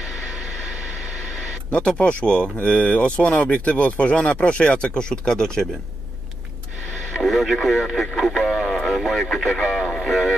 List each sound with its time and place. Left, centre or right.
1.7 s speech: left
4.7 s speech: centre
7.2 s speech: centre